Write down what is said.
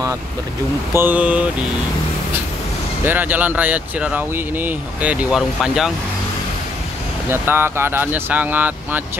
Berjumpa di daerah Jalan Raya Cirarawi ini. Oke, di Warung Panjang. Ternyata keadaannya sangat macet.